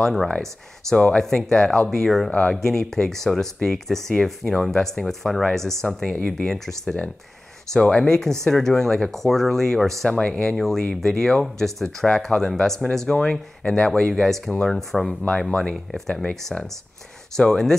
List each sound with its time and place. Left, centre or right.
0.0 s speech: centre
7.7 s speech: centre
10.0 s speech: centre
10.5 s speech: centre
17.4 s speech: centre